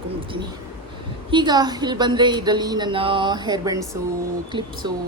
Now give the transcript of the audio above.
ಮಾಡ್ಕೊಂಡ್ಬಿಡ್ತೀನಿ. ಈಗ ಇಲ್ಲಿ ಬಂದರೆ ಇದರಲ್ಲಿ ನನ್ನ hair bands, clips.